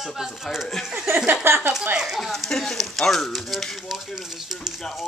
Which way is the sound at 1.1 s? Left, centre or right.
Right.